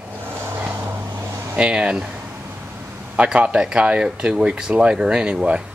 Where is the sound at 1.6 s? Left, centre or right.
Centre.